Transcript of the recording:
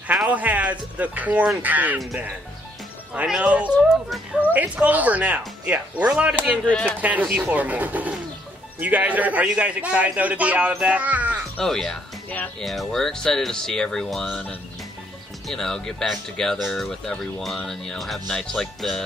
How has the quarantine been? I know it's over now. Yeah, we're allowed to be in groups of 10 people or more. You guys are you guys excited though to be out of that? Oh yeah. Yeah. Yeah, we're excited to see everyone and, you know, get back together with everyone and, you know, have nights like this.